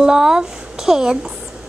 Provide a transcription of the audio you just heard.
Love kids.